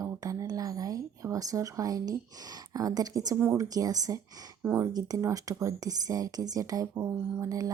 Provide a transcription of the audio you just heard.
উঠানে লাগাই, এবছর হয়নি। আমাদের কিছু মুরগি আছে, মুরগিতে নষ্ট করে দিচ্ছে আর কি, যেটাই মানে।